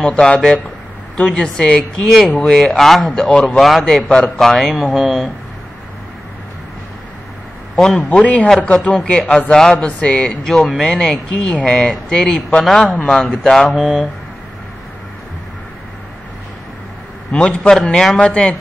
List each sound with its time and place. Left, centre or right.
0.0 s a man's voice: centre
7.7 s a man's voice: centre
8.0 s a man's voice: left; by 14.0 s centre
17.3 s a man's voice: centre